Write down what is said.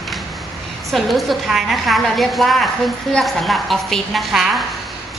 ส่วนรุ่นสุดท้ายนะคะ เราเรียกว่าเครื่องเคลือบสำหรับออฟฟิศนะคะ